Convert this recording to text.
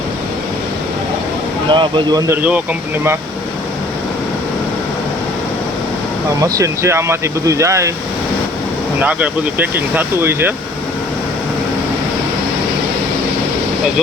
ના, બાજુ અંદર જુઓ, કંપનીમાં આ મશીન છે, આમાંથી બધું જાય અને આગળ બધું પેકિંગ થતું હોય છે.